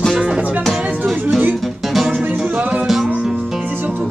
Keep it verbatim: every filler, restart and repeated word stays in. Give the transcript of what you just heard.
Ça fait super mal à l'aise et tout, et je me dis, autant jouer le jeu, quoi, c'est marrant. Et c'est surtout.